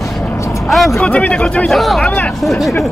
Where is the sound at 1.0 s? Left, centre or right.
Left.